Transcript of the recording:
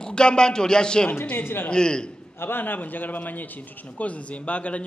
Kugamba nti oli ashamed. Ate n'ekirala, abaana abo njagala bamanye ekintu kino, because nze mbaagala nnyo.